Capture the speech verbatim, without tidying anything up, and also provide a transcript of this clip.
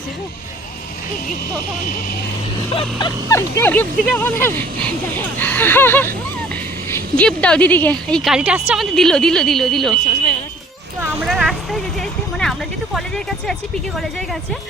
Gift দিবে আমাদের। Gift দাও দিদিকে। এই গাড়িটা আসছে আমাদের, দিল দিল দিল দিল। তো আমরা রাস্তায় যেতে যেতে, মানে আমরা যেহেতু কলেজের কাছে আছি, পিকে কলেজের কাছে।